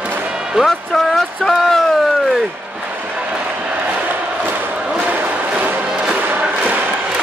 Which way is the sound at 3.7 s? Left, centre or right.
Right.